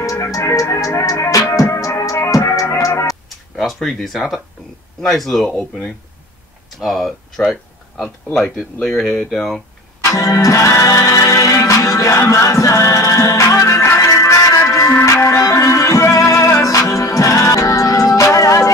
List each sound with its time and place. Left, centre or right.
0.0 s music: left
3.5 s speech: centre
10.1 s music: left